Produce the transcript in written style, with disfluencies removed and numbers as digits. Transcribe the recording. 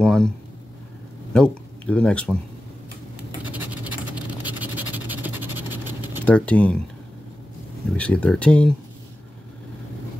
1. Nope. Do the next one. 13. Do we see a 13?